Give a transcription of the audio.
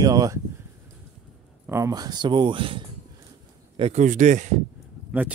Ale mám s sebou jako vždy.